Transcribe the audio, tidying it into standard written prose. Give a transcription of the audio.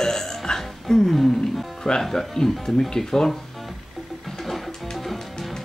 Crap, jag har inte mycket kvar.